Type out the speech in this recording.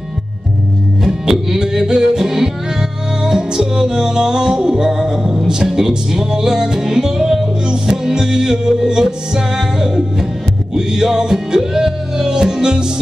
But maybe the mountain in our lives looks more like a molehill from the other side. We are the golden.